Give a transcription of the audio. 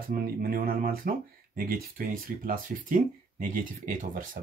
ምን ይሆናል ማለት ነው? Negative 23 plus 15 negative 8 over 7።